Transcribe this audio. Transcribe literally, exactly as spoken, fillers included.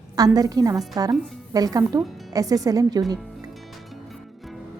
అందరికీ నమస్కారం. Welcome to S S L M Unique.